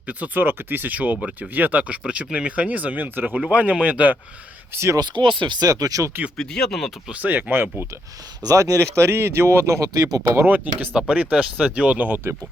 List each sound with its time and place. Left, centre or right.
0.1 s speech: right
4.7 s speech: right
5.2 s speech: left
5.6 s speech: right
6.3 s speech: centre
7.1 s speech: right
7.5 s speech: right
8.4 s speech: right
10.4 s speech: right